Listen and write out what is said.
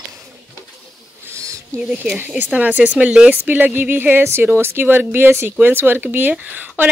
ये देखिए इस तरह से इसमें लेस भी लगी हुई है, सिरोस्की वर्क भी है, सीक्वेंस वर्क भी है और